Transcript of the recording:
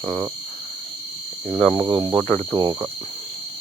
അപ്പോൾ ഇനി നമുക്ക് മുമ്പോട്ടെടുത്ത് നോക്കാം.